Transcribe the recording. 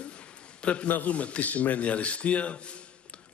Πρέπει να δούμε τι σημαίνει αριστεία,